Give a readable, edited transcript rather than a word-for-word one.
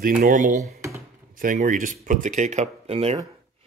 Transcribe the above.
The normal thing where you just put the K-cup in there.